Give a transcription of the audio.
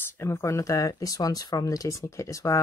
And we've got another, this one's from the Disney kit as well.